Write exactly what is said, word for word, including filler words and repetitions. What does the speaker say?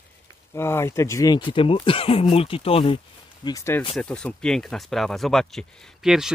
Aj, te dźwięki, te multitony w X T C to są piękna sprawa. Zobaczcie, pierwszy